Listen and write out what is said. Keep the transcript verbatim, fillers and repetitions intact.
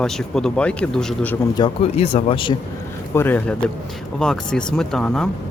Ваші вподобайки, дуже-дуже вам дякую і за ваші перегляди. В акції сметана.